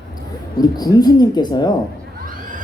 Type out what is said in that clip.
우리 군수님께서요.